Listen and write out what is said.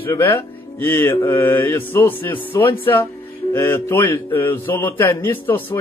Живе, і Ісус із сонця, той золоте місто своє.